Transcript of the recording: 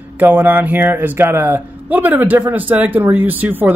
going on here. It's got a little bit of a different aesthetic than we're used to for